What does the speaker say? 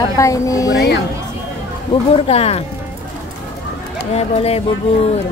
Apa ini? Bubur ayam. Bubur kah? Ya boleh bubur.